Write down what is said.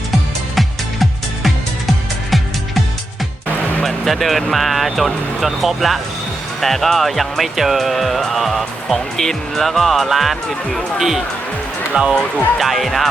เหมือนจะเดินมาจนครบแล้ว แต่ก็ยังไม่เจอ ของกินแล้วก็ร้านอื่นๆที่ เราถูกใจนะครับ